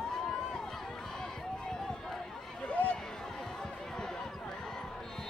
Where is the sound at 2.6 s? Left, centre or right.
Left.